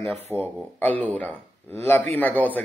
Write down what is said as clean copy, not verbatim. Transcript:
Al fuoco. Allora, la prima cosa